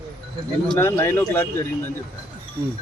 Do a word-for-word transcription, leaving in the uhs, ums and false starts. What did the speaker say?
నిన్న నైన్ ఓ క్లాక్ జరిగిందని చెప్పారు.